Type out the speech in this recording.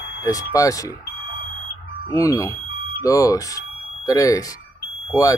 Espacio. 1, 2, 3, 4.